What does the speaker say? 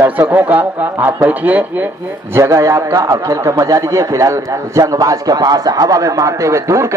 दर्शकों का, आप बैठिए, जगह है आपका और खेल का मजा लीजिए। फिलहाल जंगबाज के पास हवा में मारते हुए दूर।